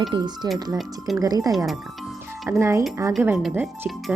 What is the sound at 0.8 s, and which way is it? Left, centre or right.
Speech, centre.